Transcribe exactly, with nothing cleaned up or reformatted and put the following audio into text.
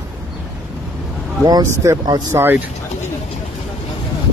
One step outside.